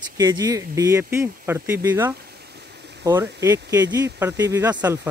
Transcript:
kg DAP प्रति बीघा और 1 kg प्रति बीघा सल्फर।